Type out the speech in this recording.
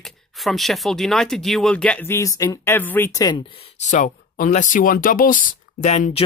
From Sheffield United. You will get these in every tin. So unless you want doubles, then just